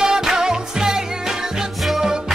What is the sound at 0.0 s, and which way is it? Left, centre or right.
Music, centre.